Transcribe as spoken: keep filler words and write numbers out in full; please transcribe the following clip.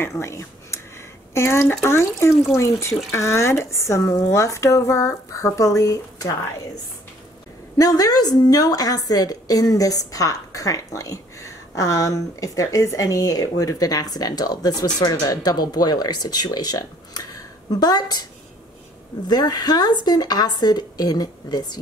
And I am going to add some leftover purpley dyes. Now there is no acid in this pot currently. Um, if there is any, it would have been accidental. This was sort of a double boiler situation. But there has been acid in this.